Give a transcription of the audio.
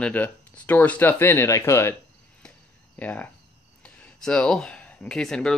To store stuff in it, I could. Yeah. So, in case anybody